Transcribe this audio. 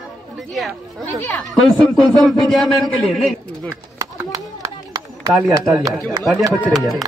Kulsum, Kulsum Vijaya ma'am के लिए। नहीं, तालियां तालियां तालियां बज रही है।